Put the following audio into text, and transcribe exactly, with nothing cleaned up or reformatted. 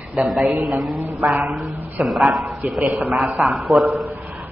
ដើម្បីនឹងបានសម្រេចជាព្រះសម្មាសម្ពុទ្ធ។